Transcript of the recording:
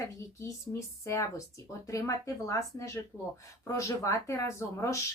В якійсь місцевості, отримати власне житло, проживати разом, розширити.